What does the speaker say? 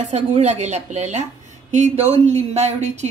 असा गूळ लागेल आपल्याला. ही 2 लिंबा एवढी.